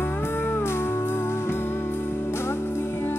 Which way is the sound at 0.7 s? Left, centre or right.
Left.